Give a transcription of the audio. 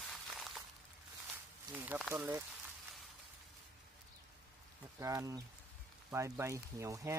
นี่ครับต้นเล็ก อาการ ปลายใบเหี่ยวแห้